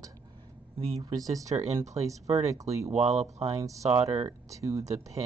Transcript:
The resistor in place vertically while applying solder to the pin.